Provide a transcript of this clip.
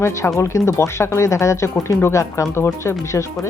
ছাগল কিন্তু বর্ষাকালেই দেখা যাচ্ছে কঠিন রোগে আক্রান্ত হচ্ছে, বিশেষ করে।